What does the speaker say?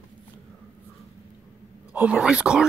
Oh, Rice Corner.